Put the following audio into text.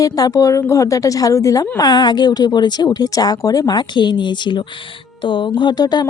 তারপর ঘরদোরটা ঝাড়ু দিলাম। মা আগে উঠে পড়েছে, উঠে চা করে মা খেয়ে নিয়েছিল। তো ঘরদোরটা।